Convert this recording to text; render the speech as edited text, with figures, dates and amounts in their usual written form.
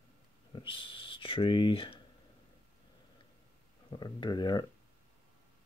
There's 3, 4, there they are.